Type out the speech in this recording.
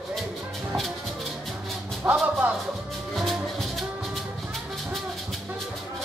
Vamos, Paso.